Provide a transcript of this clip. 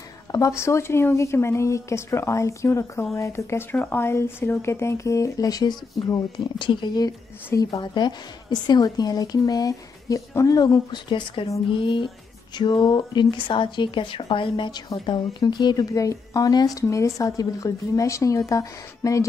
अब आप सोच रही होंगे कि मैंने ये कैस्टर ऑयल क्यों रखा हुआ है। तो कैस्टर ऑयल से लोग कहते हैं कि लैशेज़ ग्रो होती हैं, ठीक है, ये सही बात है, इससे होती हैं, लेकिन मैं ये उन लोगों को सजेस्ट करूँगी जिनके साथ ये castor oil match होता हो, क्योंकि ये to be very honest मेरे साथ ये बिल्कुल भी मैच नहीं होता। मैंने।